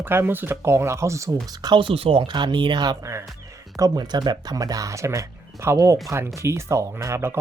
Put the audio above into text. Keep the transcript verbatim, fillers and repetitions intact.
การ์ดมันสู่จากกองเราเข้าสู่เข้าสู่ soul ของการ์ดนี้นะครับ อ่า ก็เหมือนจะแบบธรรมดาใช่ไหม power หกพัน cri สองนะครับ แล้วก็